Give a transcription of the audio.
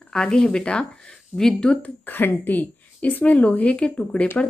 आगे है बेटा विद्युत घंटी। इसमें लोहे के टुकड़े पर